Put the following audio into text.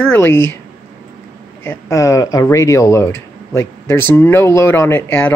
Purely a radial load. Like, there's no load on it at